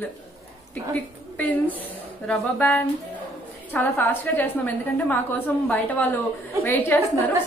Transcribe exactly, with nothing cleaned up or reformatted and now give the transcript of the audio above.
Tick tick pins, rubber band. చాలా fast గా చేస్తున్నాం, ఎందుకంటే మా కోసం బయట వాళ్ళు వెయిట్ చేస్తున్నారు.